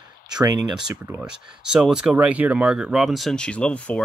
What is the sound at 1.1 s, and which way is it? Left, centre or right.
Speech, centre.